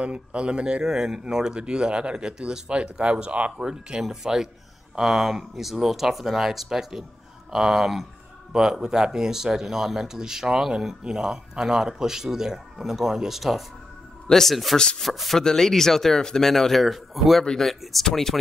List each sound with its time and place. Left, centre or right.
0.0 s speech: right
3.5 s speech: centre
16.8 s speech: centre
17.6 s speech: centre